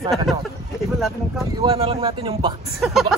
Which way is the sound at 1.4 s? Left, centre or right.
Centre.